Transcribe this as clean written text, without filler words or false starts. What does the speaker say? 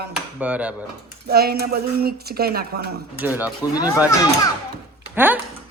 બરાબર. દહીં ને બધું મિક્સ કરી નાખવાનું. જોઈ લો, કોબીની ભાજી. હે.